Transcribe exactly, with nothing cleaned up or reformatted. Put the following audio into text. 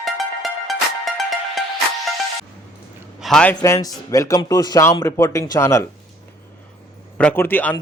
Hi friends, welcome to Shyam reporting channel. ప్రకృతి.